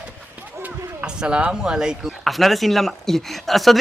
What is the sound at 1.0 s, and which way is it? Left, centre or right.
Speech, centre.